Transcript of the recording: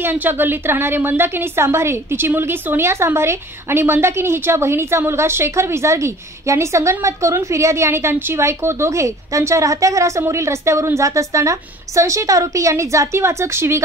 यांच्या गल्लीत राहणारे मंदाकिनी सांभारे, तिची मुलगी सोनिया सांभारे आणि मंदाकिनी हिच्या बहिणीचा मुलगा शेखर विजारगी यांनी संगनमत करून फिर्यादी आणि त्यांची बायको दोघे त्यांच्या राहत्या घरासमोरील रस्त्यावरून जात असताना संशयित आरोपी यांनी जातीवाचक शिवीगाळ.